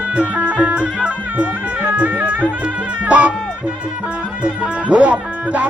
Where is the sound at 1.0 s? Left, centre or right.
Right.